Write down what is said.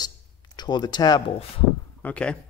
Tore the tab off. Okay.